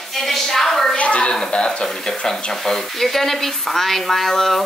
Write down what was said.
In the shower, yeah. He did it in the bathtub and he kept trying to jump out. You're gonna be fine, Milo.